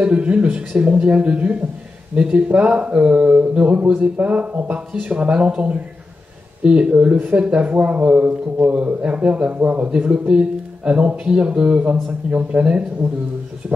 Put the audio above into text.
De Dune, le succès mondial de Dune, ne reposait pas en partie sur un malentendu. Et le fait d'avoir, pour Herbert, d'avoir développé un empire de 25 millions de planètes, ou de je ne sais pas.